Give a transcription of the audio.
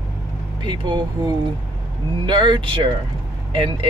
People who nurture and